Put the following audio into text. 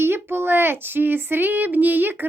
Плечі, срібні.